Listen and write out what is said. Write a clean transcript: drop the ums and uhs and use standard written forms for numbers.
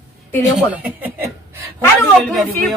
Telen kɔnɔ. Hali o kun fi.